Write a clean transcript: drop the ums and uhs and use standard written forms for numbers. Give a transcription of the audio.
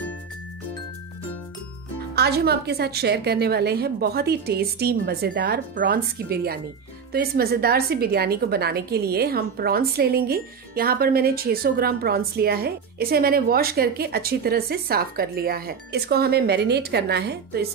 आज हम आपके साथ शेयर करने वाले हैं बहुत ही टेस्टी मज़ेदार प्रॉन्स की बिरयानी। तो इस मज़ेदार सी बिरयानी को बनाने के लिए हम प्रॉन्स ले लेंगे। यहाँ पर मैंने 600 ग्राम प्रॉन्स लिया है। इसे मैंने वॉश करके अच्छी तरह से साफ कर लिया है। इसको हमें मैरिनेट करना है, तो इस